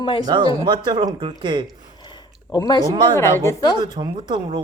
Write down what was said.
나는 엄마처럼 그렇게. 엄마의 심정을 엄마는 나 알겠어? 먹기도 전부터 물어.